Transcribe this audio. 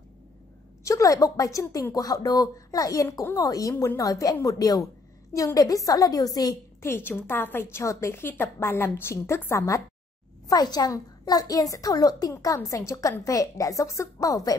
Trước lời bộc bạch chân tình của Hạo Đồ, Lạc Yên cũng ngỏ ý muốn nói với anh một điều. Nhưng để biết rõ là điều gì thì chúng ta phải chờ tới khi tập 35 chính thức ra mắt. Phải chăng Lạc Yên sẽ thổ lộ tình cảm dành cho cận vệ đã dốc sức bảo vệ?